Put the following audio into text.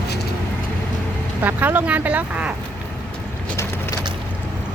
กลับเข้าโรงงานไปแล้วค่ะ